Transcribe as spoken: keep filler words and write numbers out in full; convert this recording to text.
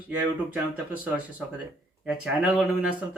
या यूट्यूब चॅनलवर आपलं सहर्ष स्वागत आहे. या चॅनलवर नवीन असाल तर.